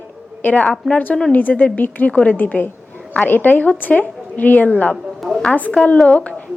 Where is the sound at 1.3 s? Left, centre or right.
Left.